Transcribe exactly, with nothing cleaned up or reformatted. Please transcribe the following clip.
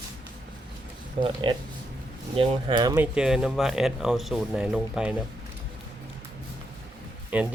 ก็แอด ยังหาไม่เจอนะว่าแอดเอาสูตรไหนลงไปนะ แอด